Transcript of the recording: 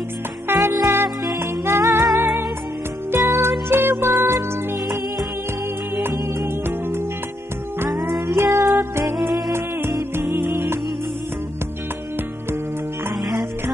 And laughing eyes, don't you want me? I'm your baby. I have come.